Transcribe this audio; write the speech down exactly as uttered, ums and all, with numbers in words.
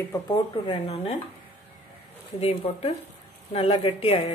இப்போ போட்டுடுறேன் நான். இதையும் போட்டு நல்லா கட்டி.